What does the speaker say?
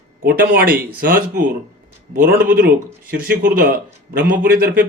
कोटमवाडी, सहजपूर, बोरोंड Budruk, Shirshi Khurd, ब्रह्मपुरीतर्फे.